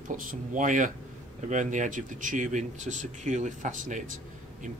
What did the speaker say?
Put some wire around the edge of the tubing to securely fasten it in